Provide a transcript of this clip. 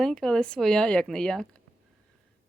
Маленька, але своя, як не як.